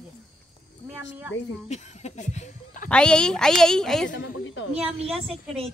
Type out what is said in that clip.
Mi amiga. Ahí, ahí, ahí, ahí, ahí. Mi amiga secreta.